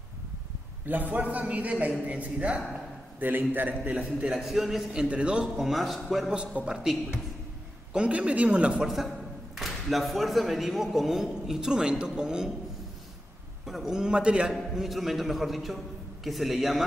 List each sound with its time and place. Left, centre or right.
0.8 s a man's voice: right
3.2 s a man's voice: right
4.3 s a man's voice: centre
5.0 s a man's voice: centre
5.6 s a man's voice: centre
6.3 s a man's voice: centre
7.9 s a man's voice: centre
13.7 s a man's voice: centre
14.5 s a man's voice: centre